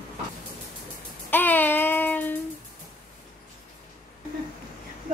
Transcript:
And.